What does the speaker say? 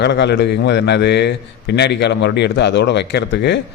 அகலக்கால் எடுக்கும்போது என்னது, பின்னாடி காலை மறுபடியும் எடுத்து அதோடு வைக்கிறதுக்கு.